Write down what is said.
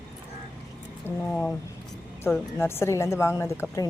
இன்னும் நர்சரியிலேருந்து வாங்கினதுக்கப்புறம்.